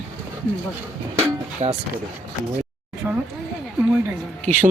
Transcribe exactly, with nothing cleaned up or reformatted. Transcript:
হুম, বসো। কাজ করে। সরো, তুমি ওইটাই। কি সুন্দর।